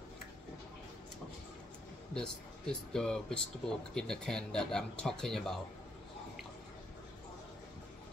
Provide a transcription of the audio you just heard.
This is the vegetable in the can that I'm talking about.